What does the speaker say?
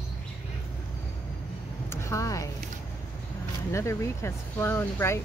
Hi. Another week has flown right